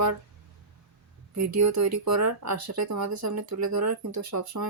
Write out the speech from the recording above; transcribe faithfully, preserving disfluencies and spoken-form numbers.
Video তৈরি করার আর সেটাই তোমাদের সামনে তুলে ধরার, কিন্তু সবসময়।